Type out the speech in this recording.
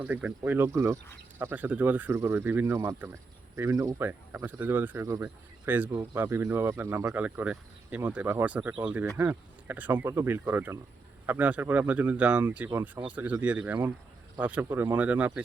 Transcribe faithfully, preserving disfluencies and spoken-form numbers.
দেখবেন ওই লোকগুলো আপনার সাথে যোগাযোগ শুরু করবে বিভিন্ন মাধ্যমে, বিভিন্ন উপায়ে আপনার সাথে যোগাযোগ শুরু করবে। ফেসবুক বা বিভিন্নভাবে আপনার নাম্বার কালেক্ট করে ইমোতে বা হোয়াটসঅ্যাপে কল দিবে, হ্যাঁ, একটা সম্পর্ক বিল্ড করার জন্য। আপনি আসার পরে আপনার জন্য যান, জীবন সমস্ত কিছু দিয়ে দিবে, এমন ভাবসাব করবে মনে হয় যেন আপনি।